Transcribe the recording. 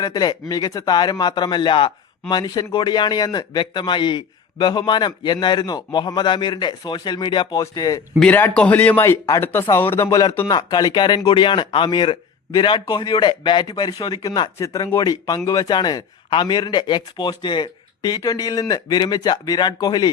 ത്തിലെ മികച്ച താരം മാത്രമല്ല, മനുഷ്യൻ കൂടിയാണ് എന്ന് വ്യക്തമായി. ബഹുമാനം എന്നായിരുന്നു Muhammad അമീറിന്റെ social media post. Virat കോഹ്ലിയുമായി അടുത്ത സൗഹൃദം പുലർത്തുന്ന കളിക്കാരൻ കൂടിയാണ് അമീർ. വിരാട് കോഹ്ലിയുടെ ബാറ്റ് പരിശോധിക്കുന്ന ചിത്രം കൂടി പങ്കുവച്ചാണ് അമീറിന്റെ എക്സ് പോസ്റ്റ്. ടി20യിൽ നിന്ന് വിരമിച്ച വിരാട് കോഹ്ലി.